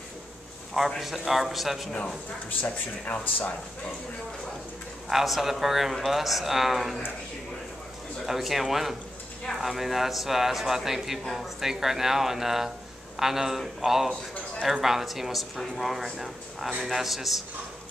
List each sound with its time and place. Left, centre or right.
0.7 s speech: centre
2.6 s speech: left
5.1 s speech: centre
8.3 s a man's voice: centre